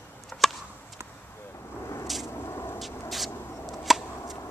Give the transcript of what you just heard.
Good.